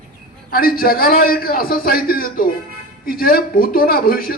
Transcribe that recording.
आणि जगाला एक असं साहित्य देतो की जे भूतो ना भविष्य.